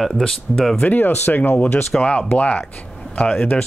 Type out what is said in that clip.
The video signal will just go out black. There's